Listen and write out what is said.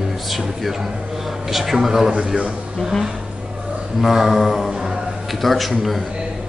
Στις ηλικίες μου και σε πιο μεγάλα παιδιά να κοιτάξουν.